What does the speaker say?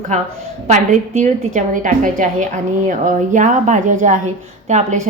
खा. पांढरे तीळ तिच्यामध्ये टाकायचे आहे आणि या भाज्या ज्या आहेत त्या आपल्या.